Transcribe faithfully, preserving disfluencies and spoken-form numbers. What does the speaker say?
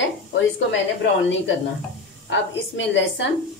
और इसको मैंने ब्राउन नहीं करना। अब इसमें लहसुन।